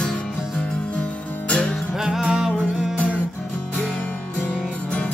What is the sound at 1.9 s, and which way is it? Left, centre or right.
Music, centre.